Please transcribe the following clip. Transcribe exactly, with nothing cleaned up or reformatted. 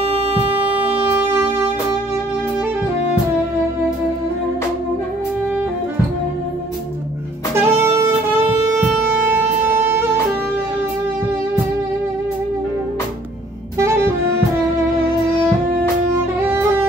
(no speech)